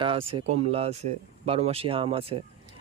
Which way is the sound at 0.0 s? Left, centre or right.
Centre.